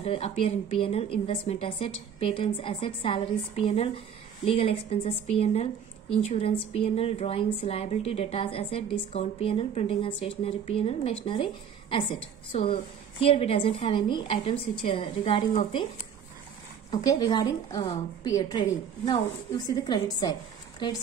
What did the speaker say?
Appear in PNL, investment asset, patents asset, salaries PNL, legal expenses PNL, insurance PNL, drawings liability, debtors asset, discount PNL, printing and stationery PNL, machinery asset. So here we doesn't have any items which regarding of the, okay, regarding trading. Now you see the credit side. Credit